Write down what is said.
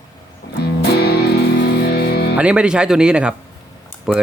อันนี้ไม่ได้ใช้ตัวนี้นะครับ เปิด